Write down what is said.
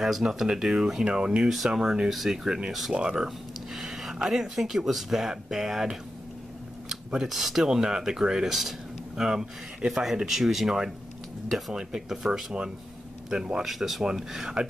Has nothing to do, you know, new summer, new secret, new slaughter. I didn't think it was that bad, but it's still not the greatest. If I had to choose, you know, I'd definitely pick the first one, then watch this one. I'd